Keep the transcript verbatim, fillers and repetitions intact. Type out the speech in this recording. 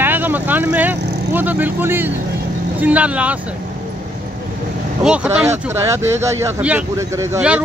किराया का मकान में है, वो तो बिल्कुल ही जिंदा लाश है, वो खत्म हो चुका। किराया देगा या खर्चे पूरे करेगा? या।